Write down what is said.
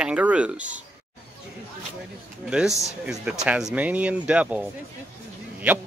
Kangaroos. This is the Tasmanian devil. Yep.